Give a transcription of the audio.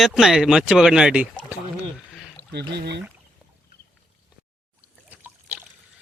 येत नाही मच्छी पकडण्यासाठी.